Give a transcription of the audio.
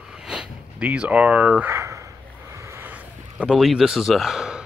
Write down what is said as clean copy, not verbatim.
These are, I believe this is a